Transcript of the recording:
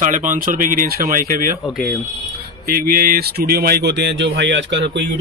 550 रुपये की रेंज का माइक है भैया। ओके। एक भैया ये स्टूडियो माइक होते हैं जो भाई आजकल सबको।